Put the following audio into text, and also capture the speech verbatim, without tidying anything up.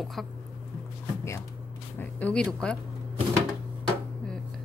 갈게요. 여기 놓을까요? 네.